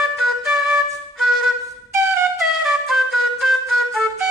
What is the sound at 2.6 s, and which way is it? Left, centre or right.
Music, centre.